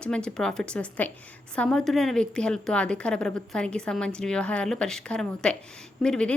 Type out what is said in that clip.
మంచి ప్రాఫిట్స్ వస్తాయి. సమర్థుడైన వ్యక్తి హెల్ప్తో అధికార ప్రభుత్వానికి సంబంధించిన వ్యవహారాలు పరిష్కారం అవుతాయి. మీరు విదేశ